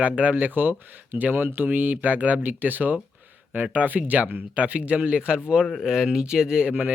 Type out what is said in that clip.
Paragraph লেখো। যেমন তুমি paragraph লিখতেছো traffic jam. Traffic jam লেখার পর নিচে যে মানে।